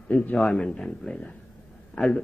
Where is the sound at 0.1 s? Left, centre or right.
Left.